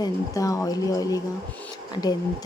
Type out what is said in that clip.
ఎంత ఆయిలీగా అంటే ఎంత.